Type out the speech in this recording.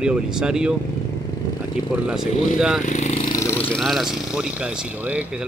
Belisario, aquí por la segunda, donde funcionaba la Sinfónica de Siloé, que es el